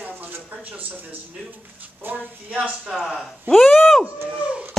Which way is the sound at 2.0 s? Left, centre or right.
Right.